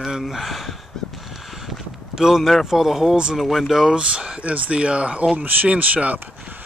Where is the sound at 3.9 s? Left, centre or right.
Centre.